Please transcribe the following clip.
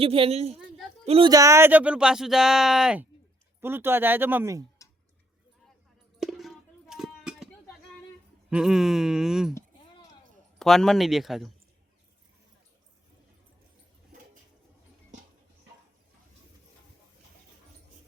ફેની પેલું જાય તો પેલું પાછું જાય, પેલું તો જાય તો મમ્મી. ફોનમાં નહીં દેખાતું.